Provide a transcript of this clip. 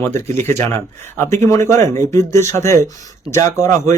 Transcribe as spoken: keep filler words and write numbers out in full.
আমাদেরকে লিখে জানান। আপনি কি মনে করেন এই বৃদ্ধের সাথে যা করা হয়েছে?